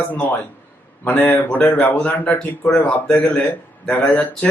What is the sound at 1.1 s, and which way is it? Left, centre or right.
Speech, left.